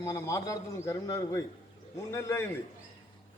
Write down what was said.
మనం మాట్లాడుతున్నాం కరీంనగర్ పోయి 3 నెలలు అయింది.